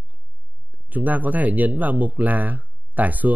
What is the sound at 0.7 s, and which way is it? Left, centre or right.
Speech, right.